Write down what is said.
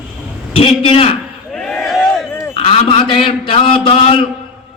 ঠিক কিনা? আমাদের দেওয়া দল।